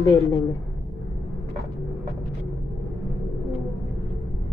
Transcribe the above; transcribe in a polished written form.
Bell लेंगे।